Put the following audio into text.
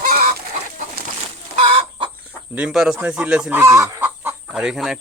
ডিম পারস না চিল্লা চিল্লি কি? আর এখানে।